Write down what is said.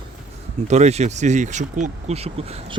До речі, всі їх.